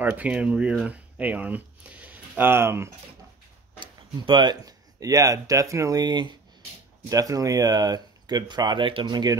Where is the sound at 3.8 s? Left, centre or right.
Right.